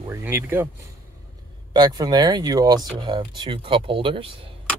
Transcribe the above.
Where you need to go. Back from there, you also have two cup holders.